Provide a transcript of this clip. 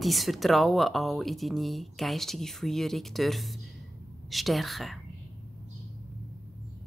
Dein Vertrauen auch in deine geistige Führung darf stärken.